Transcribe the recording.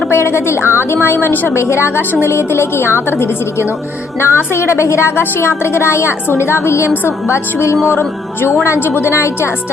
പേടകത്തിൽ ആദ്യമായി മനുഷ്യർ ബഹിരാകാശ നിലയത്തിലേക്ക് യാത്ര തിരിച്ചിരിക്കുന്നു. നാസയുടെ ബഹിരാകാശ യാത്രികരായ സുനിത വില്യംസും ബച്ച് വിൽമോറും ജൂൺ 5 ബുധനാഴ്ച.